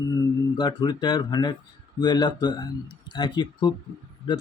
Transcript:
गाठोडी तयार होण्यास वेळ लागतो. अशी खूप.